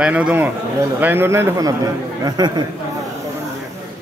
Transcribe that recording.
लाइनाव दङ, লাইনত নাই দেখোন আপুনি।